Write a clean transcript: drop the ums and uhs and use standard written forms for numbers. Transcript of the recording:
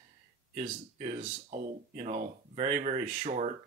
is you know, very, very short.